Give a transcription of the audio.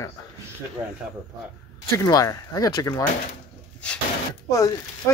Sit right on top of the pot. Chicken wire. I got chicken wire. Well,